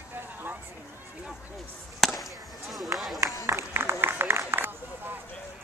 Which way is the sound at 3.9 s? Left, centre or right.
Right.